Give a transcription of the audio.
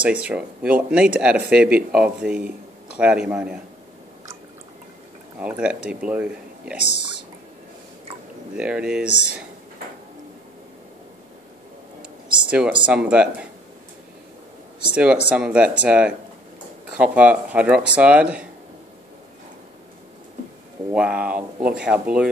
See through it. We'll need to add a fair bit of the cloudy ammonia. Oh, look at that deep blue. Yes. There it is. Still got some of that. Still got some of that copper hydroxide. Wow, look how blue